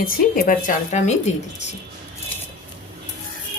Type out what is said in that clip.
এবার চালটা আমি দিয়ে দিচ্ছি।